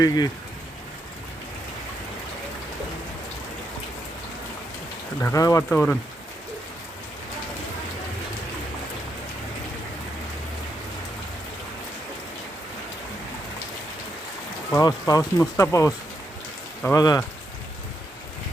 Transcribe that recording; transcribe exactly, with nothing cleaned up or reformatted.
ढगाळ वातावरण. पाऊस पाऊस, नुसता पाऊस. हा बघा.